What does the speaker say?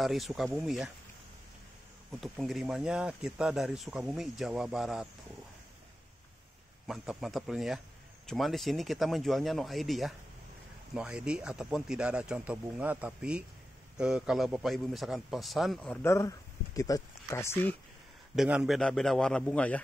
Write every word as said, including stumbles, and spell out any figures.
Dari Sukabumi ya. Untuk pengirimannya kita dari Sukabumi, Jawa Barat. Tuh. Mantap-mantap ini ya. Cuman di sini kita menjualnya no I D ya. No I D ataupun tidak ada contoh bunga, tapi eh, kalau Bapak Ibu misalkan pesan order, kita kasih dengan beda-beda warna bunga ya.